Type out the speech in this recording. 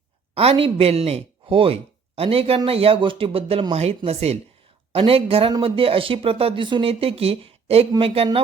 आणि बेलणे. होय, अनेकांना या गोष्टीबद्दल माहीत नसेल. अनेक घरांमध्ये अशी प्रथा दिसून येते की एकमेकांना.